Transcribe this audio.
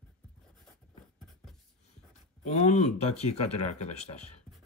10 dakikadır arkadaşlar.